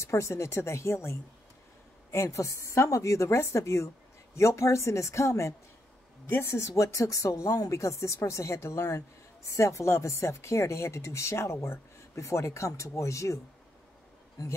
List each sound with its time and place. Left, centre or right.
0.0 s a woman's voice: left